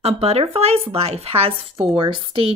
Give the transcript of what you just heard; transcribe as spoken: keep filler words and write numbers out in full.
A butterfly's life has four stages.